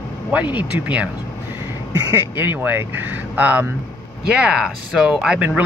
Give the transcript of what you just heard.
Why do you need two pianos? Anyway, yeah, so I've been really